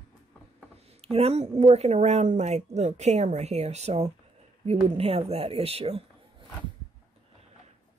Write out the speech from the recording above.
And I'm working around my little camera here, so you wouldn't have that issue.